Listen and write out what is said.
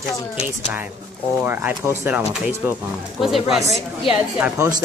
Just in case if I posted on my Facebook on Was it red, right? Yeah, it's I posted.